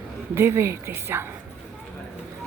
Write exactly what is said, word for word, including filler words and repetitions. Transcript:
Дивитися.